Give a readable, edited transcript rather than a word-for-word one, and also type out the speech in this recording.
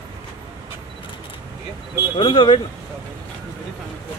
Varun sir, wait.